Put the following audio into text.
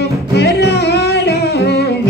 Era.